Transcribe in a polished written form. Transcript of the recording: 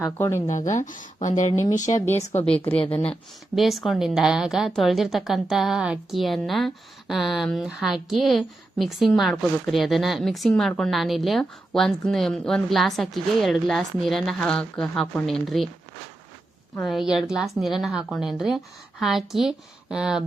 ಹಾಕೊಂಡಿಂದಾಗ ಒಂದೆರಡು ನಿಮಿಷ ಬೇಯಿಸ್ಕೋಬೇಕ್ರಿ. ಅದನ್ನು ಬೇಯಿಸ್ಕೊಂಡಿಂದಾಗ ತೊಳೆದಿರ್ತಕ್ಕಂತಹ ಅಕ್ಕಿಯನ್ನು ಹಾಕಿ ಮಿಕ್ಸಿಂಗ್ ಮಾಡ್ಕೋಬೇಕ್ರಿ. ಅದನ್ನು ಮಿಕ್ಸಿಂಗ್ ಮಾಡ್ಕೊಂಡು ನಾನಿಲ್ಲೇ ಒಂದು ಗ್ಲಾಸ್ ಅಕ್ಕಿಗೆ 2 ಗ್ಲಾಸ್ ನೀರನ್ನು ಹಾಕೊಂಡೇನ್ರಿ. 2 ಗ್ಲಾಸ್ ನೀರನ್ನು ಹಾಕೊಂಡೇನ್ರಿ. ಹಾಕಿ.